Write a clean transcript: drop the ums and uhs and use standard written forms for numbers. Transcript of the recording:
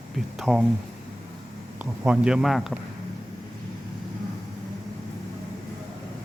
ปิดทอง ขอพรเยอะมากครับ